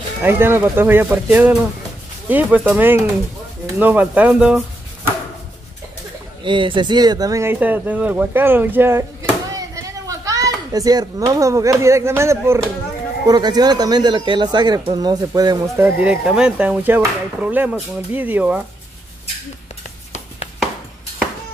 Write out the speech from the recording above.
Ahí están los patojos ya partiéndolo. Y pues también no faltando. Cecilia también ahí está teniendo el guacal, muchacha. Es cierto, no vamos a enfocar directamente por ocasiones también de lo que es la sangre, pues no se puede mostrar directamente, muchacha, porque hay problemas con el vídeo, ¿va?